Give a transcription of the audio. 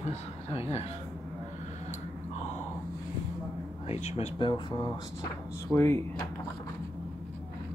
Oh yeah. Oh, HMS Belfast, sweet.